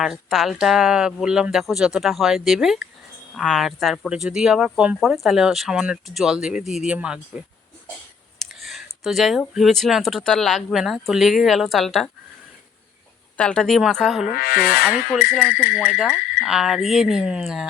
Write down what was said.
আর তালটা বললাম দেখো যতটা হয় দেবে, আর তারপরে যদি আবার কম পড়ে তাহলে সামান্য একটু জল দেবে, দিয়ে দিয়ে মাখবে। তো যাই হোক, ভেবেছিলাম এতটা তাল লাগবে না, তো লেগে গেল তালটা। তালটা দিয়ে মাখা হলো। তো আমি করেছিলাম একটু ময়দা আর ইয়ে নিয়ে।